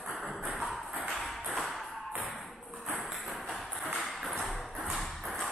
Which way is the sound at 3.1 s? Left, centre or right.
Centre.